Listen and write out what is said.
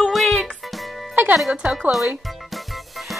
Weeks. I gotta go tell Chloe.